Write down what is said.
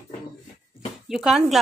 You can't.